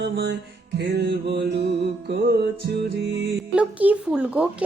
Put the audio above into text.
আমায় খেলবো লুকোচুরি। এগুলো কি ফুল গো?